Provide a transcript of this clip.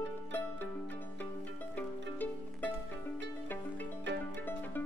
(no speech)